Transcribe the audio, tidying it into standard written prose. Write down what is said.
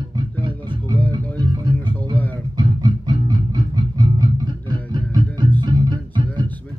Hotel Descobert, Califòrnia no està obert.